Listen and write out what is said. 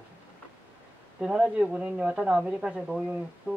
で、75年には他のアメリカ車同様に